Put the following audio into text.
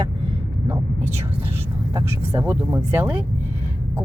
Ну, нічого страшного. Так що все, воду ми взяли.